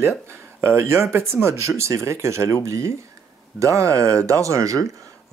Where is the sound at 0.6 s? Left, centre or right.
Right.